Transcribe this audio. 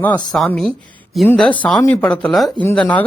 தான் சாமி. இந்த சாமி படத்துல இந்த